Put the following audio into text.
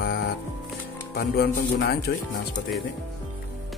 Panduan penggunaan cuy. Nah, seperti ini.